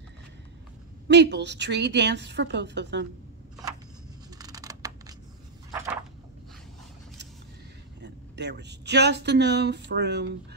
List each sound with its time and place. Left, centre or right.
1.0 s speech: right
4.4 s scissors: centre
8.0 s speech: right